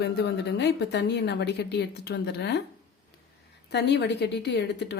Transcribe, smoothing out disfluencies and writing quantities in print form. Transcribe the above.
வெந்து வந்துடுங்க. இப்போ தண்ணியை நான் வடிகட்டி எடுத்துகிட்டு வந்துடுறேன். தண்ணியை வடிகட்டிட்டு எடுத்துகிட்டு.